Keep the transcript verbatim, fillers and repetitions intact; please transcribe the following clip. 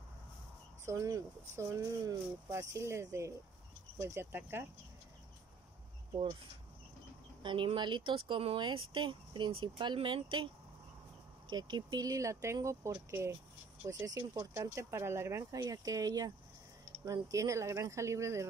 Son, son fáciles de, pues, de atacar por animalitos como este principalmente, que aquí Pili la tengo porque pues es importante para la granja, ya que ella mantiene la granja libre de